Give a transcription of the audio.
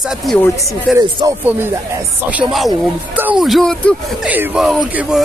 78. Se interessou, família, é só chamar o homem. Tamo junto e vamos que vamos.